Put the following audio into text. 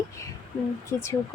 কিছু।